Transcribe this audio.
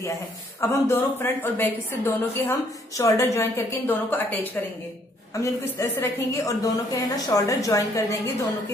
दिया है। अब हम दोनों फ्रंट और बैक हिस्से दोनों के हम शोल्डर ज्वाइन करके इन दोनों को अटैच करेंगे। हम इनको इस तरह से रखेंगे और दोनों के है ना शोल्डर ज्वाइन कर देंगे दोनों के।